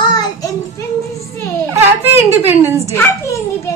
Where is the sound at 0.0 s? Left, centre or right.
Centre.